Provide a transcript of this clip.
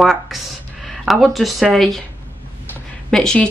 Wax. I would just say make sure you